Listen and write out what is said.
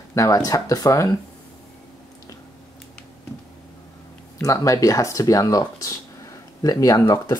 Now I tap the phone. Maybe it has to be unlocked. Let me unlock the